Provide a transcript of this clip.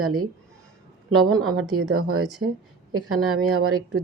জালি। লবণ আমার দিয়ে দেওয়া হয়েছে। এখানে আমি আবার একটু।